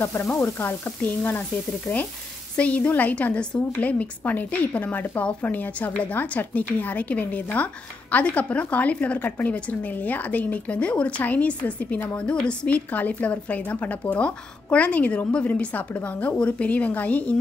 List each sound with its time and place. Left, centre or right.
0.0 s frying: left
1.0 s speech: left
1.9 s frying: left
2.5 s speech: left